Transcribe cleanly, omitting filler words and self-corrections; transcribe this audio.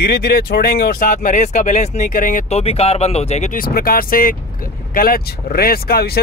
धीरे धीरे छोड़ेंगे और साथ में रेस का बैलेंस नहीं करेंगे तो भी कार बंद हो जाएगी। तो इस प्रकार से क्लच रेस का विशेष।